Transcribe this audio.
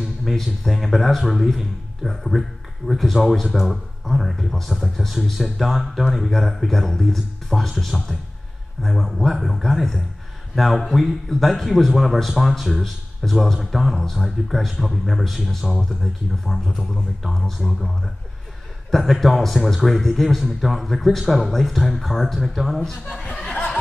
Amazing thing. But as we're leaving, Rick is always about honoring people and stuff like this. So he said, Donnie, we gotta leave Foster something. And I went, what? We don't got anything. Now, Nike was one of our sponsors, as well as McDonald's. And you guys probably remember seeing us all with the Nike uniforms with the little McDonald's logo on it. That McDonald's thing was great. They gave us a McDonald's. Like, Rick's got a lifetime card to McDonald's.